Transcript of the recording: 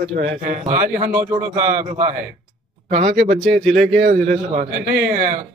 जो है आज यहाँ 9 जोड़ों का विवाह है। कहाँ के बच्चे हैं, जिले के या जिले से बाहर? नहीं।